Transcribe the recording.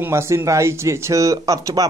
ម៉ាស៊ីនរៃច្រៀកឈើអត់ច្បាប់។